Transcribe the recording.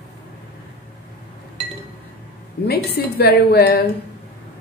Mix it very well.